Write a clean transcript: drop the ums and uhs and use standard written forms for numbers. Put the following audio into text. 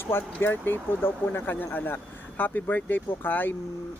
Po at birthday po daw po ng kanyang anak. Happy birthday po kay